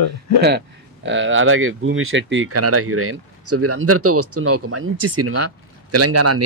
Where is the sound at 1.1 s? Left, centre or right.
Right.